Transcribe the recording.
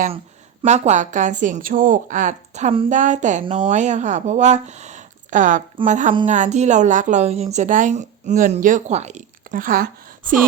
งมากกว่าการเสี่ยงโชคอาจทำได้แต่น้อยอะค่ะ เพราะว่า มาทำงานที่เรารักเรายังจะได้เงินเยอะกว่าอีกนะคะสี